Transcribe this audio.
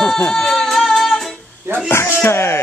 Okay.